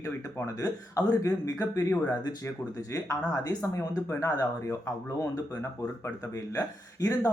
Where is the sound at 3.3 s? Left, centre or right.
Left.